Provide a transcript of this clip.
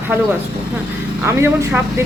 ভালোবাসবো। হ্যাঁ, আমি যেমন সাপ।